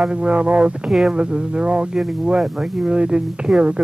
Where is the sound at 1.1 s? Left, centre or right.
Right.